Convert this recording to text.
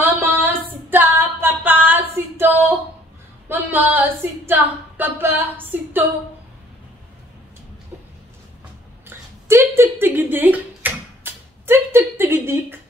Mamacita, papacito, mamacita, papacito. Tic tic tic tic, tic tic tic tic.